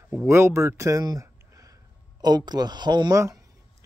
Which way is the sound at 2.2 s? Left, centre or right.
Right.